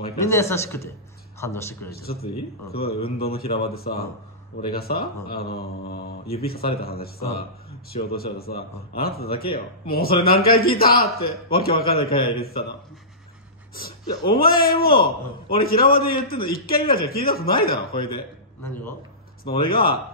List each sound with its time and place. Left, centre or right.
0.0 s speech: centre
1.9 s a man's voice: left
14.2 s a man's voice: left
17.9 s a man's voice: centre
19.4 s a man's voice: left